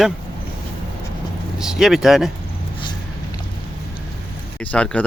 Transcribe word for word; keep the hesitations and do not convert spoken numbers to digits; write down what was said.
Ye bir tane. Neyse arkadaşlar.